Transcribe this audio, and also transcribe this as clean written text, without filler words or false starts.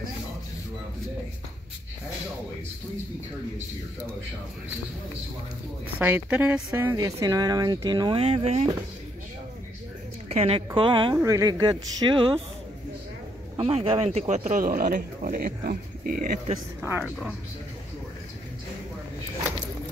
Often throughout the day. As always, please be courteous to your fellow shoppers as well as to our employees. Size 13, $19.99. Kenneth Cole, really good shoes. Oh my God, $24 por esto. Y esto es algo.